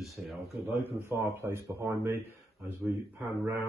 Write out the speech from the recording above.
Here I've got an open fireplace behind me. As we pan round.